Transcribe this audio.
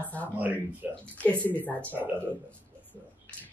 वालेकुम सलाम। कैसे मिजाज है आपके?